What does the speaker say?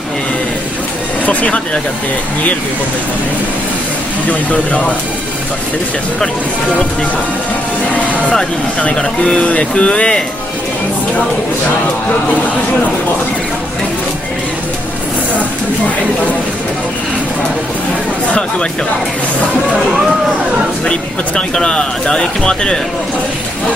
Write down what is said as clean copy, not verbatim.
突進判定だけあって逃げるということができますね。非常に強力な技。さあ、セルシアしっかりとっていく。さあ、DD 汚いからクーエクーエ。さあ、クバヒト。フリップつかみから打撃も当てる。